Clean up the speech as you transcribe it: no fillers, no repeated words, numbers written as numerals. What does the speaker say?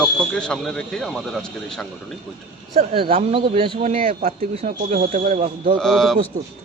লক্ষ্যকে সামনে রেখেই আমাদের আজকের এই সাংগঠনিক বৈঠক। স্যার, রামনগর বিধানসভা নিয়ে প্রার্থী ঘোষণা কবে হতে পারে বা দল কত প্রস্তুত?